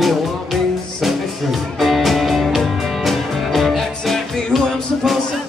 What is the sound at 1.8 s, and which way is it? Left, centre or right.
Music, centre.